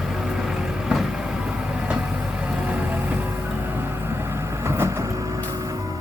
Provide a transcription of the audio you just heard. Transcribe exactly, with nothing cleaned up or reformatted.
(no speech)